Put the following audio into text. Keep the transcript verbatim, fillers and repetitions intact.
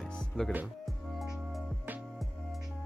Look at him.